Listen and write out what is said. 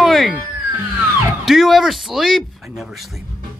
Doing? Do you ever sleep? I never sleep.